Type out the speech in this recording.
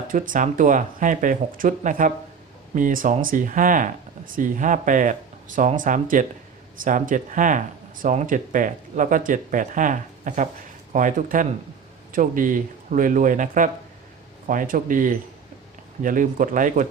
ชุด 3 ตัวให้ไป 6 ชุดนะครับ มี 2 4 5 4 5 8 2 3 7 3 7 5 2 7 8 แล้วก็ 785 นะครับ ขอให้ทุกท่านโชคดีรวยๆนะครับ ขอให้โชคดี อย่าลืมกดไลค์กด